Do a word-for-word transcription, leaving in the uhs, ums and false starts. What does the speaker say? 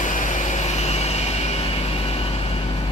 (no speech)